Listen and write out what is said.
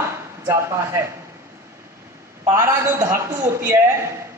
जाता है। पारा जो धातु होती है।